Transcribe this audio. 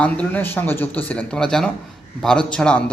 আন্দোলনের সঙ্গে যুক্ত ছিলেন? তোমরা জানো ভারত ছাড়া আন্দোলন।